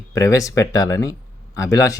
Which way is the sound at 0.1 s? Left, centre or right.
Centre.